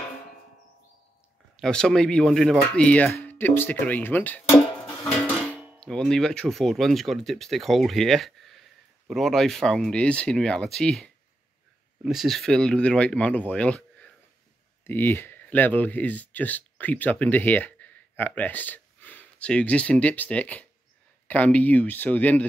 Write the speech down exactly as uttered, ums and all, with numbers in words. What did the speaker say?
Now some may be wondering about the uh, dipstick arrangement. Now on the Retroford ones you've got a dipstick hole here, but what I've found is, in reality, when this is filled with the right amount of oil, the level is just creeps up into here at rest. So your existing dipstick can be used. So at the end of the